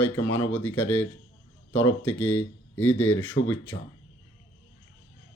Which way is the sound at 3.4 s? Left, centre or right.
Left.